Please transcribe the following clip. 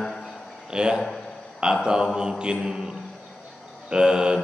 ya, atau mungkin.